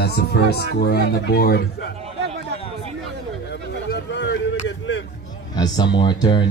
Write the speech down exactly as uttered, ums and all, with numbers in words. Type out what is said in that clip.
That's the first score on the board. As some more turn.